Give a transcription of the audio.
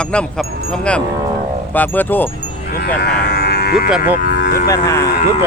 มักน้ำครับงามๆฝากเบอร์โทร 085 086 085 0